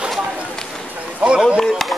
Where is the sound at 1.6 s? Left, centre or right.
Centre.